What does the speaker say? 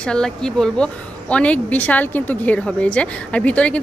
মাশাআল্লাহ কি বলবো, অনেক বিশাল কিন্তু ঘের হবে এই যে। আর ভিতরে কিন্তু।